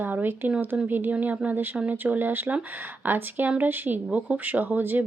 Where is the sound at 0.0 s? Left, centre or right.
Right.